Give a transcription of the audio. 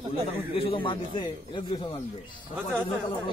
তখন গৃহস্থ মার দিছে, এটা গৃহস্থ মারলো।